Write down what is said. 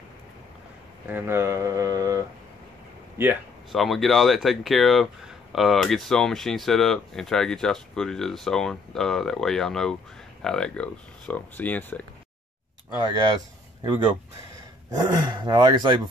And yeah, so I'm gonna get all that taken care of. Get the sewing machine set up and try to get y'all some footage of the sewing. That way y'all know how that goes. So see you in a second. All right, guys, here we go. Now, like I say before,